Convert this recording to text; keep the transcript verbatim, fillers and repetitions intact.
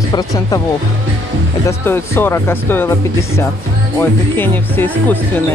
Процентов off. Это стоит сорок, а стоило пятьдесят. Ой, какие они все искусственные.